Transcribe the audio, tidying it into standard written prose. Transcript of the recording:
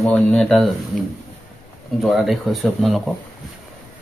মই অন্য এটা যোৰা দেখুৱাইছোঁ আপোনালোকক।